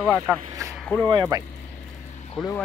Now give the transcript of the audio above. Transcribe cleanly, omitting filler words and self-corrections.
はあかん。これはやばい。これは。